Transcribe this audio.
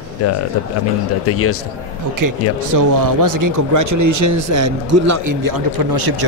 The years. Okay. Yep. So once again, congratulations and good luck in the entrepreneurship journey.